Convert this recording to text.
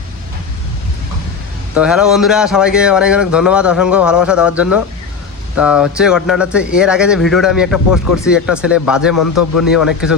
তো হ্যালো বন্ধুরা, সবাইকে অনেক অনেক ধন্যবাদ অসংখ্য ভালোবাসা দেওয়ার জন্য। তা হচ্ছে ঘটনাটা হচ্ছে, এর আগে যে ভিডিওটা আমি একটা পোস্ট করছি, একটা ছেলে বাজে মন্তব্য নিয়ে অনেক কিছু।